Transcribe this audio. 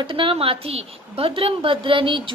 ઘટનામાંથી ભદ્રંભદ્રની.